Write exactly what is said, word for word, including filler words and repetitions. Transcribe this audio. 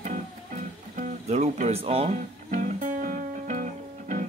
The looper is on.